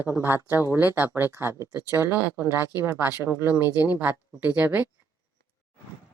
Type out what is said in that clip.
এখন ভাতটা হলে তারপরে খাবে। তো চলো এখন রাখি, এবার বাসনগুলো মেজে নিই, ভাত ফুটে যাবে।